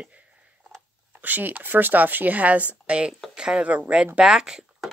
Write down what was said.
First off, she has a kind of a red back.